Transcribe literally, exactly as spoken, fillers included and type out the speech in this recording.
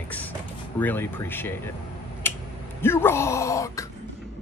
Thanks. Really appreciate it. You rock!